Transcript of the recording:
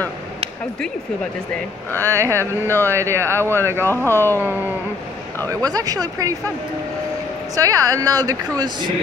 How do you feel about this day? I have no idea. I want to go home. Oh, it was actually pretty fun. So yeah, and now the crew is